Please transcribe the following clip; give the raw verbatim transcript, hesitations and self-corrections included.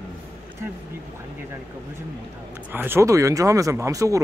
호텔 미부 관계자니까 울지는 못하고. 아, 저도 연주하면서 마음속으로.